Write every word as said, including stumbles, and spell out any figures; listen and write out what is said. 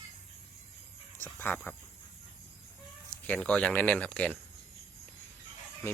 สภาพครับ แกนก็ยังแน่นๆครับแกน